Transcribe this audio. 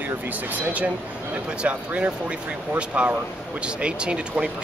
V6 engine that puts out 343 horsepower, which is 18 to 20%